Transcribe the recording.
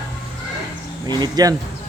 Mainit dyan.